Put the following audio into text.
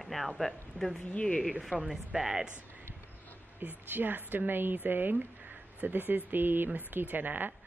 Now, but the view from this bed is just amazing. So this is the mosquito net.